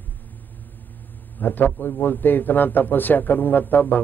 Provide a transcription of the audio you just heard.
अथवा कोई बोलते इतना तपस्या करूंगा तब।